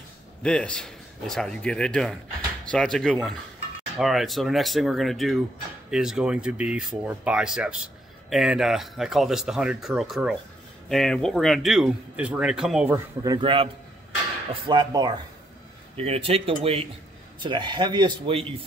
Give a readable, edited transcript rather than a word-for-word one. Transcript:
This is how you get it done. So that's a good one. All right, so the next thing we're gonna do is going to be for biceps. And I call this the 100 curl curl. And what we're gonna do is we're gonna come over, we're gonna grab a flat bar. You're gonna take the weight to the heaviest weight you